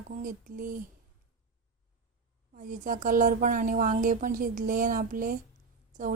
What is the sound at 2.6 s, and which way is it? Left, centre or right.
A woman's voice, right.